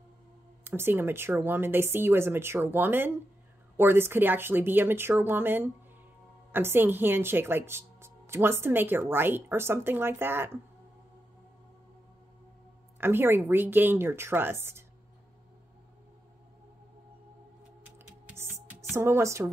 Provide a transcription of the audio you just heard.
I'm seeing a mature woman. They see you as a mature woman, or this could actually be a mature woman. I'm seeing handshake, like she wants to make it right or something like that. I'm hearing regain your trust. Someone wants to